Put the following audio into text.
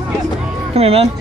Come here, man.